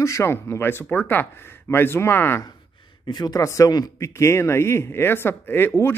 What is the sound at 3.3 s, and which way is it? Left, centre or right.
Speech, left.